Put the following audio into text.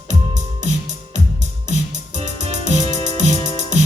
(no speech)